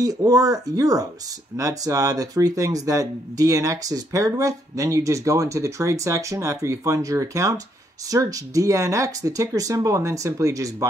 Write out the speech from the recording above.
Or euros. And that's the three things that DNX is paired with. Then you just go into the trade section after you fund your account, search DNX, the ticker symbol, and then simply just buy.